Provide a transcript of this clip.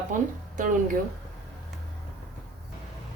आपण तळून घेऊ.